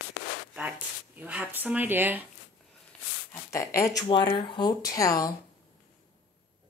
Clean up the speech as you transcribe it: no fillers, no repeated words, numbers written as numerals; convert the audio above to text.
But you have some idea. At the Edgewater Hotel.